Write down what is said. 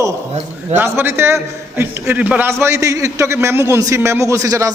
রাজবাড়িতে একটু আগে মেমো গুনছি যে।